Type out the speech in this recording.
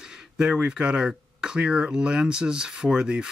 There we've got our clear lenses for the